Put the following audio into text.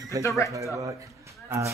Director. Work.